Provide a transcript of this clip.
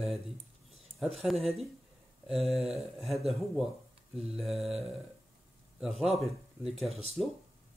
هاد الخانة هادي هذا هو الرابط اللي كنرسلو.